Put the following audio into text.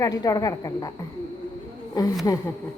കാട്ടിയിട്ട് അവിടെ കിടക്കണ്ട.